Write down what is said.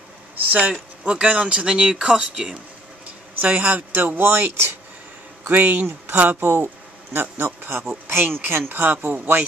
So we're going on to the new costume. So you have the white, green, purple, no, not purple, pink and purple waist.